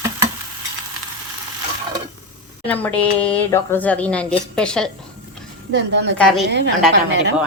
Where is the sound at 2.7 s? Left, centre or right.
Centre.